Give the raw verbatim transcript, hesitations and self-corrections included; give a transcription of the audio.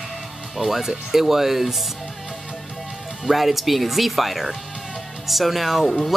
What was it? It was Raditz being a Z Fighter. So now,